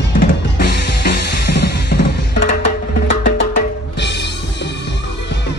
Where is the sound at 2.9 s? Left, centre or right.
Left.